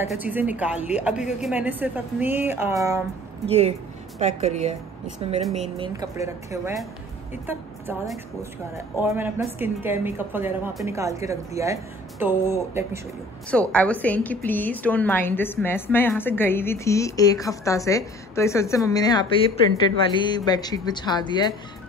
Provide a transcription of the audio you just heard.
क्या चीज़ें निकाल ली अभी, क्योंकि मैंने सिर्फ अपनी ये पैक करी है, इसमें मेरे मेन मेन कपड़े रखे हुए हैं। इतना ज़्यादा एक्सपोज कर रहा है। और मैंने अपना skin care, makeup वगैरह वहाँ पे निकाल के रख दिया है। तो let me show you. So I was saying कि please don't mind this mess. मैं यहाँ से गई हुई थी एक हफ्ता से, तो इस वजह से मम्मी ने यहाँ पे ये प्रिंटेड वाली बेडशीट बिछा दी है।